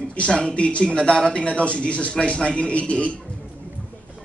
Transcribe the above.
Isang teaching na darating na daw si Jesus Christ 1988.